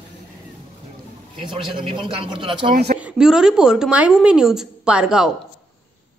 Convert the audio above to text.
30 वर्षाचं मी पण काम करतो राजकारणात. Bureau report, Maybhumi news, Pargaon.